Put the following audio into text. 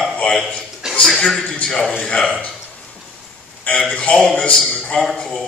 Like the security detail he had. And the columnist in the Chronicle